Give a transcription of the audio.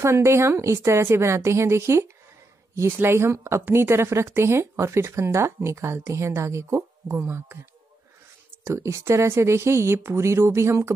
फंदे हम इस तरह से बनाते हैं। देखिए ये सिलाई हम अपनी तरफ रखते हैं और फिर फंदा निकालते हैं धागे को घुमाकर। तो इस तरह से देखिए ये पूरी रो भी हम।